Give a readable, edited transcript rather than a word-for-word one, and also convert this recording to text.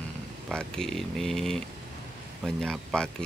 Pagi ini menyapa.